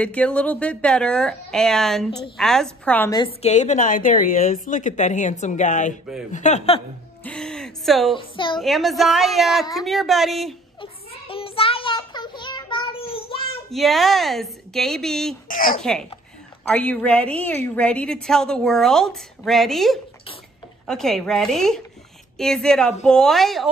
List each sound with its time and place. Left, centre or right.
0.0 s a woman's voice: centre
2.0 s a woman's voice: centre
2.3 s a woman's voice: centre
7.2 s speech: centre
8.2 s a woman's voice: centre
8.5 s a woman's voice: centre
10.8 s child singing: centre
13.7 s a woman's voice: centre
15.4 s a woman's voice: left
15.8 s a woman's voice: centre